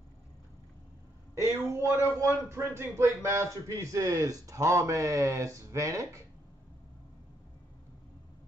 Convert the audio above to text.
A 1 of 1 printing plate masterpieces, Thomas Vanek.